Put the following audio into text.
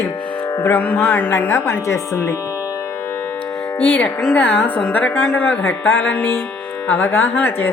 బ్రహ్మాండంగా పనిచేస్తుంది. ఈ రకంగా సుందరకాండలో ఘట్టాలన్నీ అవగాహన.